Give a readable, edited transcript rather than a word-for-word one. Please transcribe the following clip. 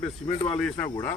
Cement వాళ్ళు వేసినా కూడా.